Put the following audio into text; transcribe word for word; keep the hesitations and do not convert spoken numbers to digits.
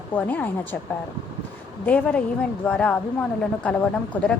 అని ఆయన చెప్పారు. దేవర ఈవెంట్ ద్వారా అభిమానులను కలవడం కుదరక.